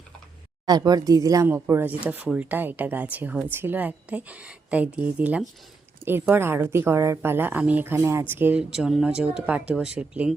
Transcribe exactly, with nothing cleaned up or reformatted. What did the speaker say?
তারপর দিয়ে দিলাম অপরাজিতা ফুলটা, এটা গাছে হয়েছিল একটাই, তাই দিয়ে দিলাম। এরপর আরতি করার পালা। আমি এখানে আজকের জন্য যেহেতু পার্থিব শিবলিঙ্গ।